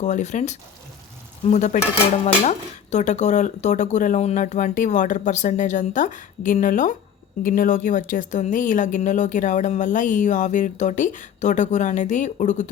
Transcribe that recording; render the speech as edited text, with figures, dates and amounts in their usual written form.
Friends. మూత పెట్టుకోవడం వల్ల తోటకూరలో ఉన్నటువంటి వాటర్ పర్సంటేజ్ అంతా గిన్నెలోకి వచ్చేస్తుంది. ఇలా గిన్నెలోకి రావడం వల్ల ఈ ఆవిరితోటి తోటకూర అనేది ఉడుకుతుంది.